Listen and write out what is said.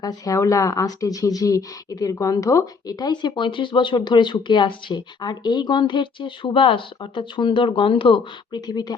শ্যাওলা, আঁশটে ঝিঁঝি, এদের গন্ধ, এটাই সে 35 বছর ধরে শুঁকে আসছে। আর এই গন্ধের চেয়ে সুবাস, অর্থাৎ সুন্দর গন্ধ পৃথিবীতে।